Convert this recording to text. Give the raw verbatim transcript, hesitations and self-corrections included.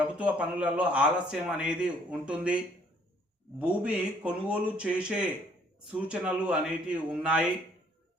ప్రభుత్వ పనులలో ఆలస్యం అనేది ఉంటుంది. భూమి కొనుగోలు చేసే సూచనలు అనేటివి ఉన్నాయి.